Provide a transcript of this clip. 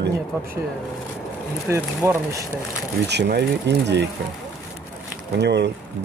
Нет, вообще, это сборная считается. Ветчина индейка. У него.